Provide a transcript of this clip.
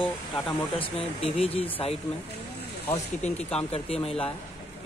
Tata Motors में BVG site में house keeping की काम करती है महिलाएं।